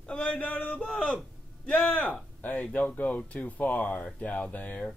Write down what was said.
I'm heading down to the bottom! Yeah! Hey, don't go too far down there.